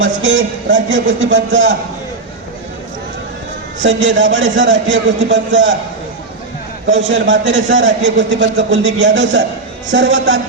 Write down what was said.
मस्के, राष्ट्रीय कुस्ती पंच संजय दाभाडे सर, राष्ट्रीय कुस्ती पंच कौशल म्हात्रे सर, राष्ट्रीय कुस्ती पंच कुलदीप यादव सर, सर्व.